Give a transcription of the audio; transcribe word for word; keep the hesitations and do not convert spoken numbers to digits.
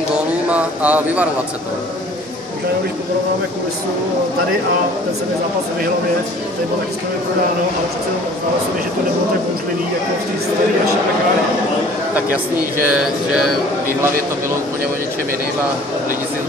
Gólům a, a vyvarovat se toho. Možná když porovnáme kulisu tady a ten samý zápas v Jihlavě, tady bylo taky skoro vyprodáno, ale přece zdálo se mi, že to nebylo tak bouřlivý jako v té staré naší Plechárně. Tak jasný, že, že v Jihlavě to bylo úplně o něčem jiným a lidi si